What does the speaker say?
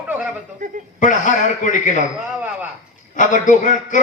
डोकरा बोलतो। पण हर हर कोनी केला। वा, वा, वा। अब डोकरान करणो